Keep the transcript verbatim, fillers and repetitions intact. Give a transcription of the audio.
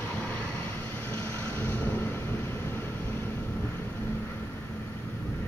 (no speech)